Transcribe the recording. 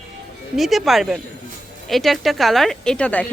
নিতে পারবেন। এটা একটা কালার, এটা দেখেন।